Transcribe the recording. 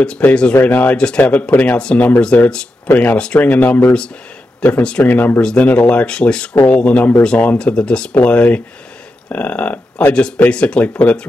Its paces right now. I just have it putting out some numbers there. It's putting out a string of numbers, different string of numbers. Then it'll actually scroll the numbers onto the display. I just basically put it through.